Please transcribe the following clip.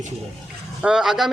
આગામી.